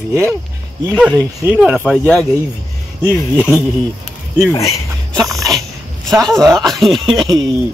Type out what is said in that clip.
Eh? Hii ndo anafanyaga hivi. Hivi. Hivi. Sasa.